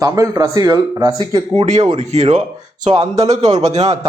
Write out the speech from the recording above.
தமிழ் ரசிகர்கள் ரசிக்கக்கூடிய ஒரு ஹீரோ. ஸோ அந்தளவுக்கு அவர் பார்த்தீங்கன்னா